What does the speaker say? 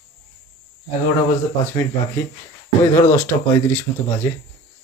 11টা বাজতে 5 মিনিট বাকি, ওই ধরো 10টা 35 মতো বাজে।